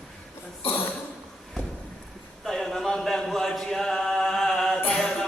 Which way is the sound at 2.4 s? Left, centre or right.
Centre.